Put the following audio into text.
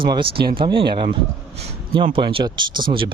Rozmawiać z klientami? Ja nie wiem. Nie mam pojęcia, czy to są ludzie.